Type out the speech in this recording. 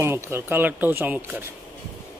চমৎকার, কালারটাও চমৎকার।